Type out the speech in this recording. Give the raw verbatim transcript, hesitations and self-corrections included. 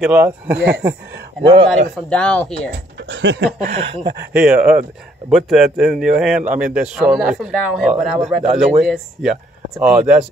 It a lot? Yes. And Well, I'm not even from down here. Here, uh, put that in your hand. I mean, that's I'm not from down here, but I would recommend the way- this Yeah. Uh, that's.